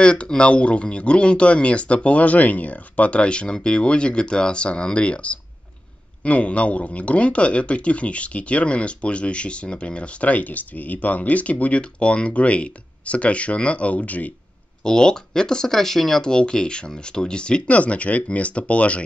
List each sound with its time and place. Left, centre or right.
0.0 s speech: centre
14.8 s speech: centre